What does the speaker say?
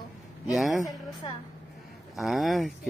Ya. Este es el rosado. Ah,